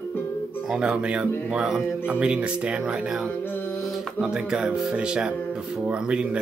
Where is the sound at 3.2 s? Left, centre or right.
Left.